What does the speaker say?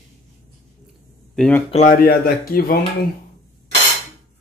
Tem uma clareada aqui, vamos.